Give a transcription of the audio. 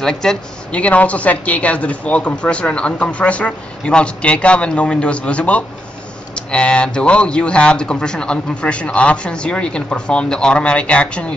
Selected. You can also set cake as the default compressor and uncompressor. You can also cake up when no window is visible. And well, you have the compression uncompression options here. You can perform the automatic action. You